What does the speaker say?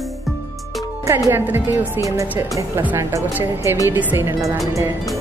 കല്യാണത്തിനൊക്കെ യൂസ് ചെയ്യുന്ന നെക്ലസ് ആണ് കേട്ടോ. കുറച്ച് ഹെവി ഡിസൈൻ ഉള്ളതാണല്ലേ.